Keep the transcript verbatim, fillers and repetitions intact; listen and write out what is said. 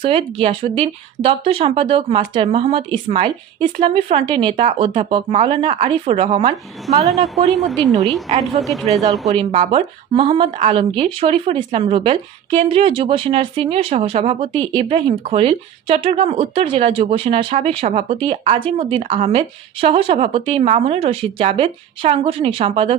সৈয়দ গিয়াসউদ্দিন, দপ্তর সম্পাদক মাস্টার মোহাম্মদ ইসমাইল, ইসলামী ফ্রন্টের নেতা অধ্যাপক মাওলানা আরিফুর রহমান, মাওলানা করিম উদ্দিন নুরি, অ্যাডভোকেট রেজাউল করিম বাবর, মোহাম্মদ আলমগীর, শরীফুল ইসলাম রুবেল, কেন্দ্রীয় যুবসেনার সিনিয়র সহসভাপতি ইব্রাহিম খলিল, চট্টগ্রাম উত্তর জেলা যুবসেনার সাবেক সভাপতি আজিম উদ্দিন আহমেদ, সহসভাপতি মামুনুর রশিদ জাবেদ, সাংগঠনিক সম্পাদক।